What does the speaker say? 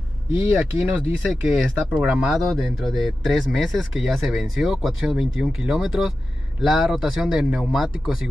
Y aquí nos dice que está programado dentro de 3 meses, que ya se venció, 421 kilómetros. La rotación de neumáticos.